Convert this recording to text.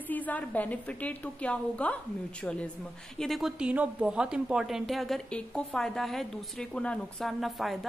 Are benefited तो क्या होगा? म्यूचुअलिज्म। ये देखो तीनों बहुत इंपॉर्टेंट है, अगर एक को फायदा है दूसरे को ना नुकसान ना फायदा।